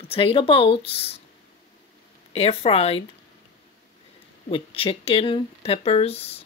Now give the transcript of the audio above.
Potato boats, air fried with chicken, peppers.